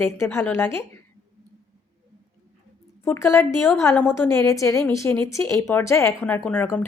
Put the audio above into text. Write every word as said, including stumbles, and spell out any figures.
দেখতে ভালো লাগে। ফুড কালার দিয়েও ভালো মতো নেড়ে চেড়ে মিশিয়ে নিচ্ছি। এই পর্যায়ে এখন আর কোনো রকম।